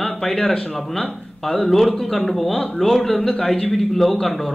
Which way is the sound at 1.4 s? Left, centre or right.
Centre.